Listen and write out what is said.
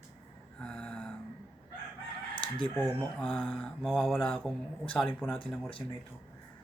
Hindi po mawawala kung usalin po natin ang orasyon na ito.